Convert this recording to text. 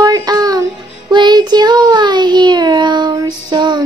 On, wait till I hear our song.